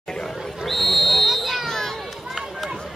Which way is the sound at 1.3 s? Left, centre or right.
Centre.